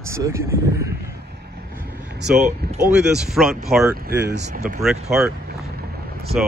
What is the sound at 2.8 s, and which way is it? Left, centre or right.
Speech, centre.